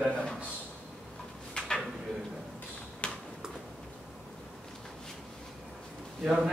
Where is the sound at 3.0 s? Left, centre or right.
Left.